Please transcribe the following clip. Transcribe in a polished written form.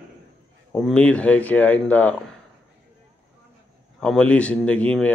उम्मीद है कि आइंदा अमली ज़िंदगी में।